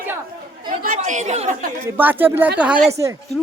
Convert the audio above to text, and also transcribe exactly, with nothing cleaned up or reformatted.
এই বাচ্চা প্লেয়ারটা হারিয়েছে। তুমি।